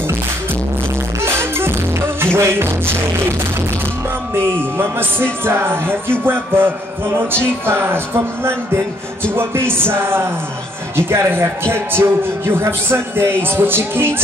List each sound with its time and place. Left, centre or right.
1.2 s music: right
4.6 s a man's voice: right